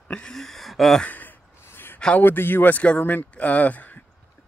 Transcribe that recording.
How would the U.S. government